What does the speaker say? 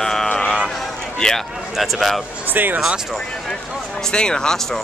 Yeah, that's about. Staying in a hostel. Staying in a hostel.